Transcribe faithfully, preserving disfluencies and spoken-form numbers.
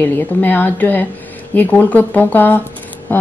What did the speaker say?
लिए। तो मैं आज जो है ये गोलगप्पों का।